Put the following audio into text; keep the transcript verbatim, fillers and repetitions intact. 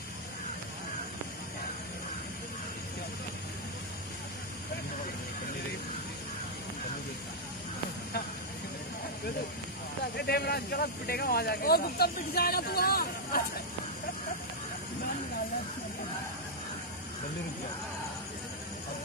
देवराज चलो पिटेगा वहां जाके। ओ गुप्ता पिट जाएगा तू वहां।